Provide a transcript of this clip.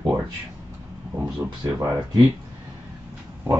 Corte. Vamos observar aqui.